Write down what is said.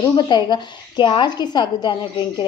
ज़रूर बताइएगा कि आज की साबूदाना ड्रिंक की।